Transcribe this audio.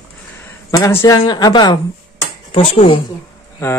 Makan siang apa, bosku?